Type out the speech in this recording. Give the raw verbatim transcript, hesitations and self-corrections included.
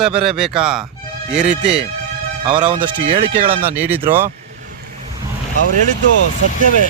ಬೇರೆ ಬೇಕಾ? ಈ ರೀತಿ ಅವರ ಒಂದಷ್ಟು ಹೇಳಿಕೆಗಳನ್ನು ನೀಡಿದರು. ಅವ್ರು ಹೇಳಿದ್ದು ಸತ್ಯವೇ.